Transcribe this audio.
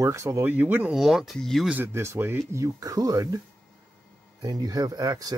Works, although you wouldn't want to use it this way. You could, and you have access.